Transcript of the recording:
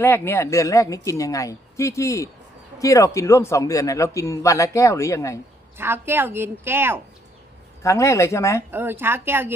แรกเนี่ยเดือนแรกนี้กินยังไง ที่เรากินร่วม2 เดือนเนี่ยเรากินวันละแก้วหรือยังไง เช้าแก้วเย็นแก้ว ครั้งแรกเลยใช่ไหม เออเช้าแก้วเย็น